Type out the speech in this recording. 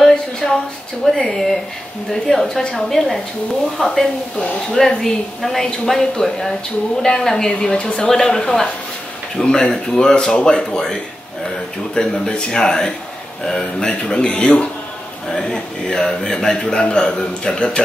Ơi, chú có thể giới thiệu cho cháu biết là chú họ tên tuổi của chú là gì, năm nay chú bao nhiêu tuổi, chú đang làm nghề gì và chú sống ở đâu được không ạ? Chú hôm nay là chú 67 tuổi, chú tên là Lê Sĩ Hải, nay chú đã nghỉ hưu. Đấy, thì hiện nay chú đang ở Trần Khát Chân.